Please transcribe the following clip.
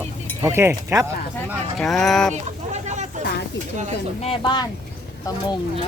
โอเคครับ ครับ สาหกิจชุมชนแม่บ้านประมง